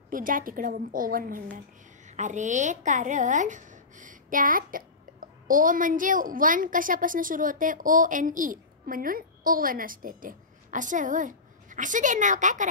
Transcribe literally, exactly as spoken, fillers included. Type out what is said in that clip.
तू जा तिकडं ओवन म्हणणार. अरे कारण त्यात ओ म्हणजे वन कशापासून सुरू होते? O N E, म्हणून ओवन असते ते. असं आहे होय. असू दे ना, काय करायचं.